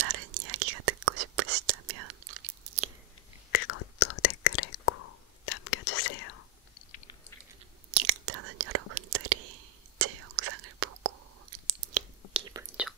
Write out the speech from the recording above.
다른 이야기가 듣고 싶으시다면 그것도 댓글에 꼭 남겨주세요. 저는 여러분들이 제 영상을 보고 기분 좋고.